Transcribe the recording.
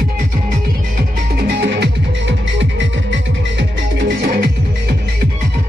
(no speech)